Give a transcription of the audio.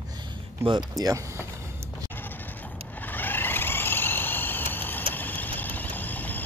But yeah.